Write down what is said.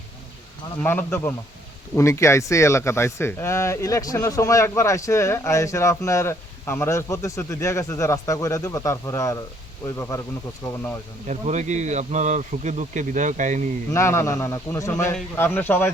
মানব দেববর্মা। উনি কি আইছে এই এলাকাতে আইছে? ইলেকশনের সময় একবার আইসে আপনার আমার প্রতিশ্রুতি দিয়ে গেছে যে রাস্তা করে দেবো, তারপরে আর ওই ব্যাপারে কোনো খোঁজ খবর নেওয়া হয়েছে না। এরপরে কি আপনারা সুখে দুঃখে বিধায়ক আইনি? না না না না না, কোনো সময় আপনি সবাই।